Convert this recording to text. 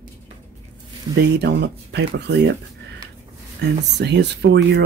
Bead on a paper clip. And his 4-year-old.